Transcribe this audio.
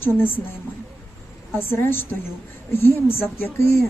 Що не з ними. А зрештою, їм завдяки.